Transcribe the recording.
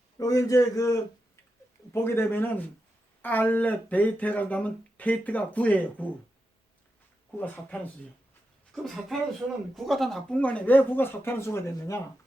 여기 이제 보게 되면은 알렙 베이트가 나면 테이트가 9예요. 9. 9가 사탄의 수죠. 그럼 사탄의 수는 9가 다 나쁜 거 아니에요? 왜 9가 사탄의 수가 됐느냐?